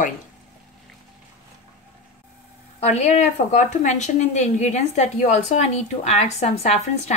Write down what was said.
Earlier I forgot to mention in the ingredients that you also need to add some saffron.